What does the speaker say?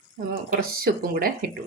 അപ്പോൾ കുറച്ച് ഉപ്പും കൂടെ ഇട്ടു.